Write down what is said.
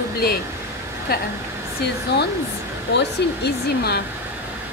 Рублей. Сезон осень и зима.